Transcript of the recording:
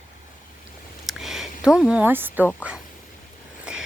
Тому ось так.